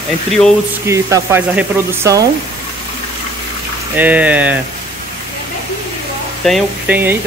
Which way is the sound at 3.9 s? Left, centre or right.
Centre.